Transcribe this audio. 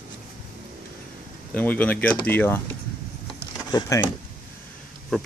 Then we're gonna get the propane.